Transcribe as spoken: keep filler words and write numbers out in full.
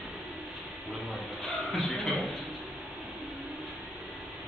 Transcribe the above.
오랜만이라 지금.